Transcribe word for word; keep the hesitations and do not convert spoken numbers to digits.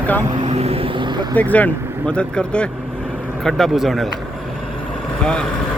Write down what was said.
काम प्रत्येकजण मदत करतोय खड्डा बुजवण्याला. हा.